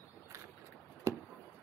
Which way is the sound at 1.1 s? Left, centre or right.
Right.